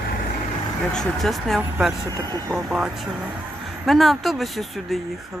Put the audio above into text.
Якщо чесно, я вперше таку побачила. Ми на автобусі сюди їхали.